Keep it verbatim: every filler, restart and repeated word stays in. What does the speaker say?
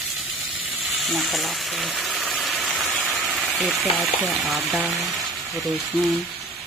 মশলা paste. এতে আছে আদা, রসুন।